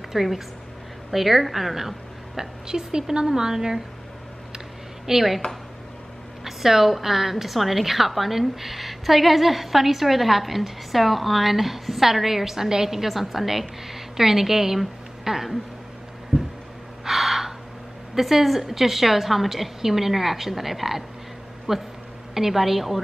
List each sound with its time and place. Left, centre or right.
0.1 s a woman's voice: centre
2.3 s speech: centre
5.0 s a woman's voice: centre
6.4 s a woman's voice: centre
17.0 s gasp: centre
18.2 s a woman's voice: centre